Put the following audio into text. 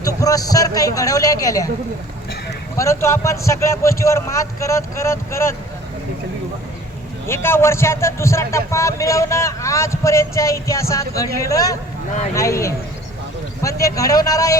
पुरस्सर काही घडवल्या गेल्या, परंतु आपण सगळ्या गोष्टीवर मात करत करत करत एका वर्षातच दुसरा टप्पा मिळवणं आजपर्यंतच्या इतिहासात घडलेलं नाहीये. पण ते घडवणारा.